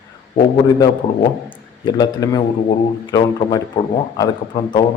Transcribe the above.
ஒவ்வொரு இதாக போடுவோம். எல்லாத்துலேயுமே ஒரு ஒரு ஒரு கிலோன்ற மாதிரி போடுவோம். அதுக்கப்புறம் துவரம்.